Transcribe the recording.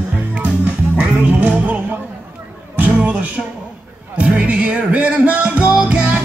Well, there's one for the money, two for the show, three to get ready. Now go, cat.